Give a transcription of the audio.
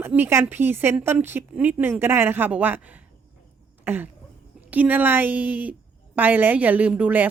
มีการ present ต้นคลิปนิดนึงก็ได้นะคะ บอกว่า กินอะไร ไปแล้วอย่าลืมดูแล